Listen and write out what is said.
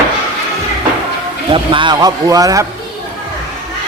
ครับมากับครอบครัวนะครับ